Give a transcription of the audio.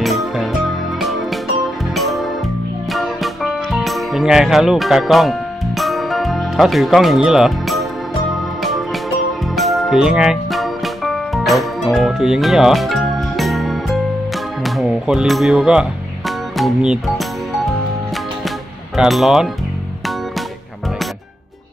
ครับ เป็นไงคะลูกตากล้อง เขาถือกล้องอย่างนี้เหรอ ถือยังไง โอ้โหถืออย่างนี้เหรอ โอ้โหคนรีวิวก็ หงุดหงิด การร้อน เด็กทำอะไรกัน